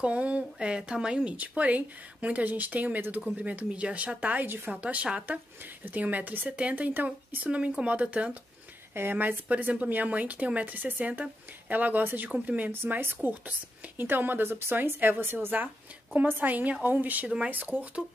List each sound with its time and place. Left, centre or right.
0.0 s a woman's voice: right
8.9 s a woman's voice: right
9.5 s a woman's voice: right
12.7 s a woman's voice: right